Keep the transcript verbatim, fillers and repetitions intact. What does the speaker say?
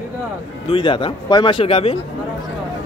দুই দাঁত। হ্যাঁ? কয় মাসের গাভিন?